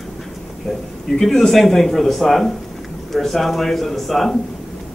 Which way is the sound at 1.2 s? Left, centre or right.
Centre.